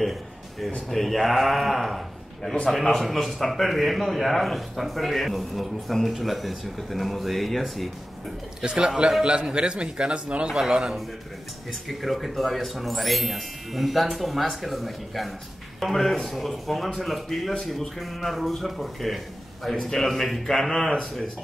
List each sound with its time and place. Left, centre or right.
0.0 s a sound: centre
0.8 s a man's voice: centre
8.6 s a man's voice: right
11.9 s a man's voice: centre